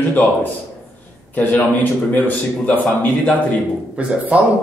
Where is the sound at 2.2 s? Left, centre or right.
Left.